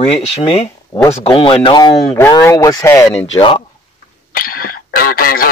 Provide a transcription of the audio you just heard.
Richmond, what's going on, world? What's happening, y'all? Everything's